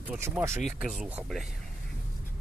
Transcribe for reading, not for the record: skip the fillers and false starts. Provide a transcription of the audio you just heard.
Точмаш и их казуха, блядь.